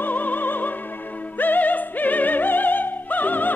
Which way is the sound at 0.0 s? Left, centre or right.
Left.